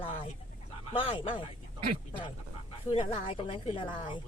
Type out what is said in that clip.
ายณ์ ไม่ ไม่ คือนารายณ์ตรงนั้นคือนารายณ์